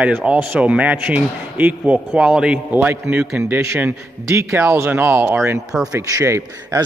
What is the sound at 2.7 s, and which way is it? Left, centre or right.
Speech, right.